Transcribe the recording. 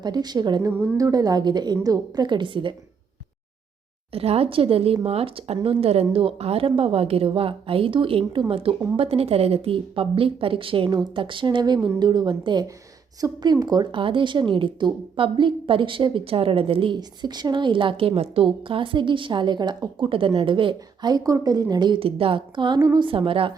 ಪರೀಕ್ಷೆಗಳನ್ನು ಮುಂದೂಡಲಾಗಿದೆ ಎಂದು ಪ್ರಕಟಿಸಿದೆ. ರಾಜ್ಯದಲ್ಲಿ ಮಾರ್ಚ್ 11ರಂದು ಆರಂಭವಾಗಿರುವ 5, 8 ಮತ್ತು 9ನೇ ತರಗತಿ ಪಬ್ಲಿಕ್ ಪರೀಕ್ಷೆಯನ್ನು ತಕ್ಷಣವೇ ಮುಂದೂಡುವಂತೆ ಸುಪ್ರೀಂಕೋರ್ಟ್ ಆದೇಶ ನೀಡಿತ್ತು. ಪಬ್ಲಿಕ್ ಪರೀಕ್ಷೆ ವಿಚಾರದಲ್ಲಿ ಶಿಕ್ಷಣ ಇಲಾಖೆ ಮತ್ತು ಖಾಸಗಿ ಶಾಲೆಗಳ ಒಕ್ಕೂಟದ ನಡುವೆ ಹೈಕೋರ್ಟ್ನಲ್ಲಿ ನಡೆಯುತ್ತಿದ್ದ ಕಾನೂನು ಸಮರ.